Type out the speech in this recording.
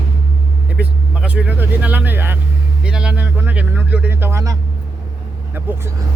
Imbis makasweldo to, di na lang na kuno kay manudlo din ang tawhana. Nabuk.